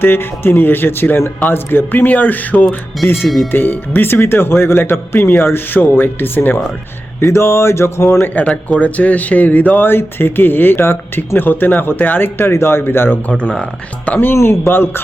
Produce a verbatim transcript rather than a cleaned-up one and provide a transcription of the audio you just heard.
তিনি এসেছিলেন আজকে প্রিমিয়ার শো বিসিবিতে। বিসিবিতে হয়ে গেল একটা প্রিমিয়ার শো একটি সিনেমার। হৃদয় যখন অ্যাটাক করেছে, সেই হৃদয় থেকে এটা ঠিক হতে না হতে আরেকটা হৃদয় বিদারক ঘটনা, তামিম ইকবাল।